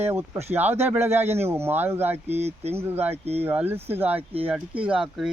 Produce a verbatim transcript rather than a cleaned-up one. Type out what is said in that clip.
ಉತ್ಕೃಷ್ಟ. ಯಾವುದೇ ಬೆಳೆಗಾಗಿ ನೀವು ಮಾವಿಗೆ ಹಾಕಿ, ತೆಂಗಿಗೆ ಹಾಕಿ, ಹಲಸಿಗೆ ಹಾಕಿ, ಅಡಿಕೆಗೆ ಹಾಕ್ರಿ.